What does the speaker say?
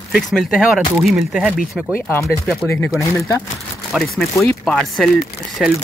Fix मिलते हैं और दो ही मिलते हैं, बीच में कोई आर्मरेस्ट भी आपको देखने को नहीं मिलता। और इसमें कोई पार्सल शेल्फ।